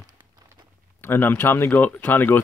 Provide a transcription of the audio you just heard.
And I'm trying to go